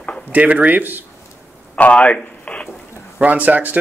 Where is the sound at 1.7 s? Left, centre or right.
Left.